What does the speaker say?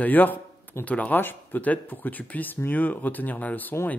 D'ailleurs, on te l'arrache peut-être pour que tu puisses mieux retenir la leçon et